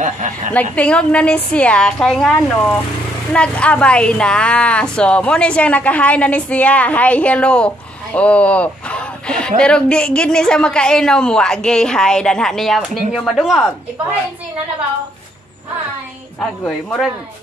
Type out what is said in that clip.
Nagtingog na ni siya kay ngano nag-abay na. So, mo ni siyang naka-hi na ni siya. Hi, hello. Oh. Pero di gid ni siya makainom, wa gay hi danha niya ninyo madungog. Ipahayin si Nana ba? Hi. Agoy, murag.